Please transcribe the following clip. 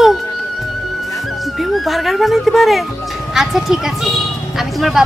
বেমু burger বানাইতে পারে। আচ্ছা ঠিক আছে, আমি তোমার।